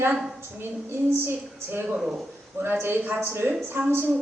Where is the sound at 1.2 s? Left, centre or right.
Right.